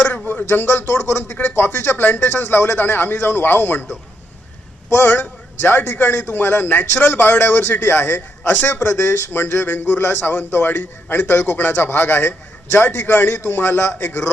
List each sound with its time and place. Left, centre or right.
0.0 s a sound: left
0.4 s a man's voice: left
4.9 s a man's voice: left